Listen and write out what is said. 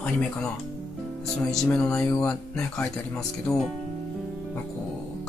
アニメかな。そのいじめの内容がね、書いてありますけど、まあ、こう、